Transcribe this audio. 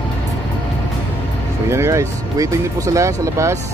So yan guys, waiting din po sila sa labas.